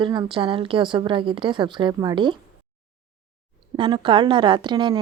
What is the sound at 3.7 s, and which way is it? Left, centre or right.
Speech, centre.